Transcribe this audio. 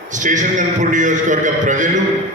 Station Ghanpur నియోజకవర్గ ప్రజలు.